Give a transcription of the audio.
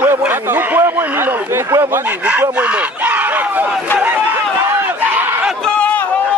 Põe a mão em mim, não põe a mão em mim, maluco. Não põe a mão em mim, não põe a mão em mim.